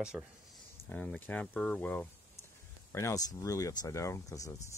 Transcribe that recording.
And the camper, well, right now it's really upside down because it's